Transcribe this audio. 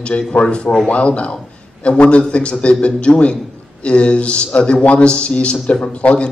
jQuery for a while now. And one of the things that they've been doing is they want to see some different plugin